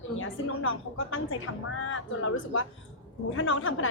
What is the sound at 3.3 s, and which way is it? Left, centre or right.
Speech, left.